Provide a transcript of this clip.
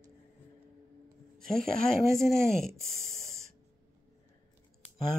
Take it how it resonates.